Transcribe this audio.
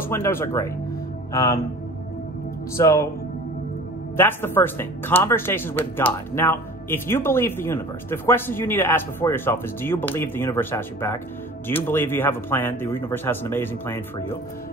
Windows are great. So that's the first thing. Conversations with God. Now, if you believe the universe, the questions you need to ask before yourself is, do you believe the universe has your back? Do you believe you have a plan? The universe has an amazing plan for you?